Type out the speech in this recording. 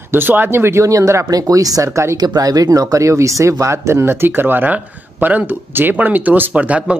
દોસ્તો, આજની વિડીયોની અંદર આપણે કોઈ સરકારી કે પ્રાઇવેટ નોકરીઓ વિશે વાત નથી કરવાના, પરંતુ જે પણ મિત્રો સ્પર્ધાત્મક